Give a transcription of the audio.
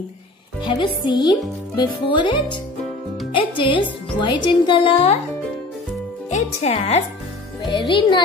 Have you seen before it? It is white in color. It has very nice.